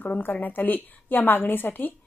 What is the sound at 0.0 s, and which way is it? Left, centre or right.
Speech, left.